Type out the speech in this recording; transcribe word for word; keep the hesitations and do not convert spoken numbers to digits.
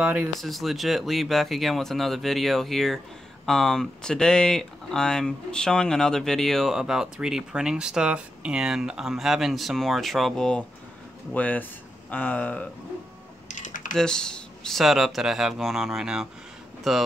Everybody, this is Legit Lee back again with another video here. Um, today I'm showing another video about three D printing stuff, and I'm having some more trouble with uh, this setup that I have going on right now. The